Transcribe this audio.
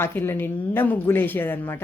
వాకిళ్ళ నిండా ముగ్గులు వేసేదనమాట.